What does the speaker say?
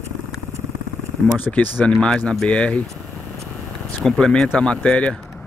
Mostra aqui esses animais na BR. Se complementa a matéria.